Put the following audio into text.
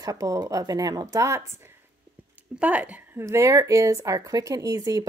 Couple of enamel dots. But there is our quick and easy.